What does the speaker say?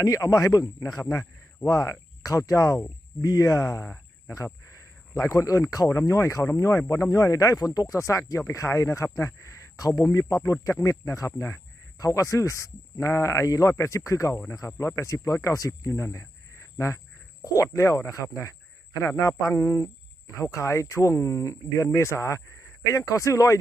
อันนี้เอามาให้เบิ่งนะครับนะ ว่าข้าวเจ้าเบี้ยนะครับ หลายคนเอิ้นข้าวน้ำย้อย ข้าวน้ำย้อย บ่น้ำย้อยได้ ฝนตกสะๆ เกี่ยวไปขายนะครับนะ เขาบ่มีปรับลดจักเม็ดนะครับนะ เขาก็ซื้อนะ ไอ้ 180 คือเก่านะครับ 180 190 อยู่นั่นแหละนะ โคตรแล้วนะครับนะ ขนาดนาปังเขาขายช่วงเดือนเมษา ก็ยังเขาซื้อ 100